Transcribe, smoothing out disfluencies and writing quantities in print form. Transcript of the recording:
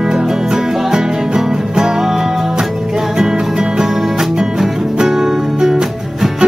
เราจะไปพร้อมๆกัน